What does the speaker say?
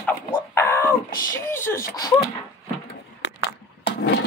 Ow, Jesus Christ!